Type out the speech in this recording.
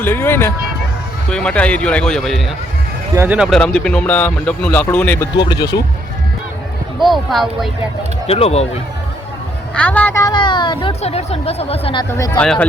લેવી હોય ને તો એ માટે આ એરિયો રાખ્યો છે ભાઈ અહીંયા. ત્યાં છે ને આપણે રામદેવપીરનું હમણાં મંડપનું લાકડું ને એ બધું આપણે જોશું. બહુ ભાવ હોય ત્યાં તો. કેટલો ભાવ હોય? આવા તો આવા 150 150 ને 200 200 ના તો વેચાતા. અહીંયા ખાલી.